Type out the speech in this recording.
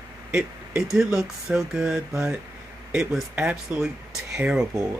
It did look so good, but it was absolutely terrible.